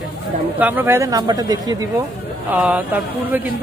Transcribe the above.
তো আমরা ভাইয়াদের নাম্বারটা দেখিয়ে দিব। তার পূর্বে কিন্তু।